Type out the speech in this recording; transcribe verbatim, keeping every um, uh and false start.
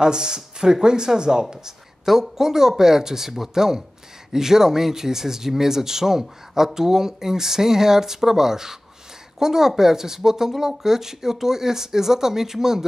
As frequências altas. Então, quando eu aperto esse botão, e geralmente esses de mesa de som atuam em cem hertz para baixo. Quando eu aperto esse botão do low cut, eu estou exatamente mandando